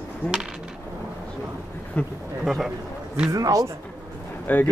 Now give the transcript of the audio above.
Sie sind aus?